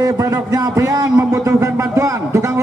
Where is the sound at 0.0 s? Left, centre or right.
Right.